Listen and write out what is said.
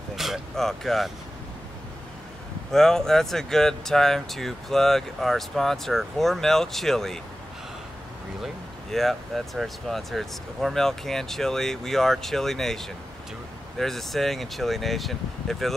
Think that, oh God. Well, that's a good time to plug our sponsor, Hormel Chili. Really? Yeah, that's our sponsor. It's Hormel Canned Chili. We are Chili Nation. There's a saying in Chili Nation, if it